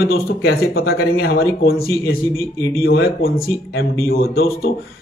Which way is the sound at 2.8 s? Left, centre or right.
Left.